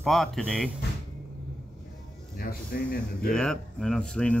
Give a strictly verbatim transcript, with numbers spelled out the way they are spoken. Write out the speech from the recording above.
Spot today. Now she's laying in the dirt. Yep, I know she's laying.